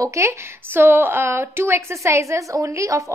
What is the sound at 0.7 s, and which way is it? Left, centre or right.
A woman's voice, right.